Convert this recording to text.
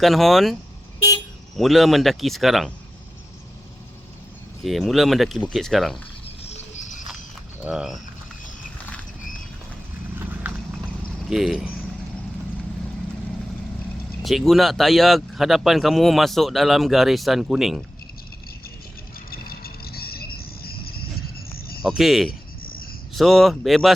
Tekan horn. Mula mendaki sekarang. Okey, mula mendaki bukit sekarang. Ha. Okey. Cikgu nak tayar hadapan kamu masuk dalam garisan kuning. Okey. So, bebas.